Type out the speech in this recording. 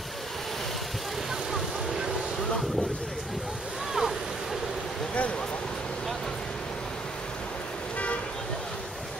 뭐 해야 되나?